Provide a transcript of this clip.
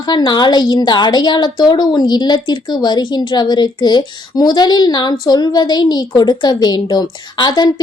நாளை இந்த அடையாளத்தோடு உன் இல்லத்திற்கு வருகின்றவருக்கு முதலில் நான் சொல்வதை நீ கொடுக்க வேண்டும். அதன்.